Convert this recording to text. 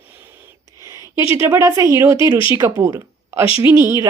या चित्रपटाचे हिरो होते ऋषी कपूर. अश्विनी.